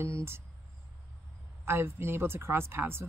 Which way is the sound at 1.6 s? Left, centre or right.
Right.